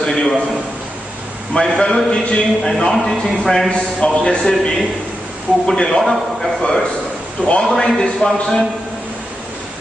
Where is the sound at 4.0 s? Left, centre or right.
Left.